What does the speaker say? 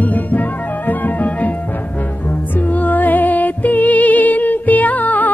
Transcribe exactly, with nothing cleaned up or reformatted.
做阵调。